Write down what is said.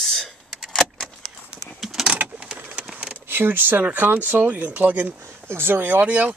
Huge center console. You can plug in auxiliary audio.